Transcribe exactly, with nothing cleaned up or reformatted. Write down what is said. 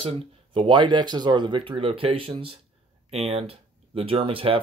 The white X's are the victory locations, and the Germans have